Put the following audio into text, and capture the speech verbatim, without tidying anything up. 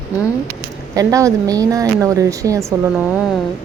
ரெண்டாவது மெயினாக இன்னொரு விஷயம் சொல்லணும்.